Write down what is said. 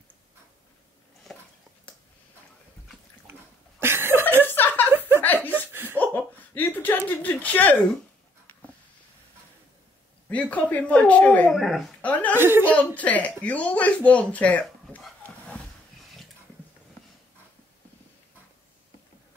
What is that face for? You pretending to chew? You copying my chewing? I know you want it. You always want it.